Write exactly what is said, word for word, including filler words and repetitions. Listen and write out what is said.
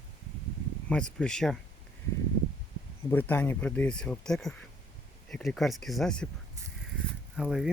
Мед з плюща в Британії продається в аптеках як лікарський засіб, але він.